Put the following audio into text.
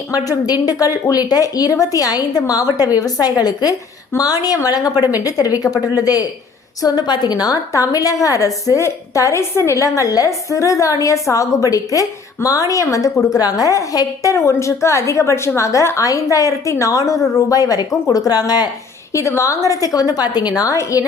மற்றும் திண்டுக்கல் உள்ளிட்ட 25 மாவட்ட விவசாயிகளுக்கு மானியம் வழங்கப்படும் என்று தெரிவிக்கப்பட்டுள்ளது. ஸோ வந்து பார்த்தீங்கன்னா தமிழக அரசு தரிசு நிலங்களில் சிறுதானிய சாகுபடிக்கு மானியம் வந்து கொடுக்குறாங்க. ஹெக்டர் ஒன்றுக்கு அதிகபட்சமாக 5400 ரூபாய் வரைக்கும் கொடுக்குறாங்க. இது வாங்குறதுக்கு வந்து பார்த்தீங்கன்னா என்ன